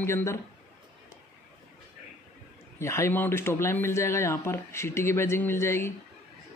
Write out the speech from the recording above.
के अंदर। ये high mount stop lamp मिल जाएगा, यहाँ पर सिटी की बैजिंग मिल जाएगी।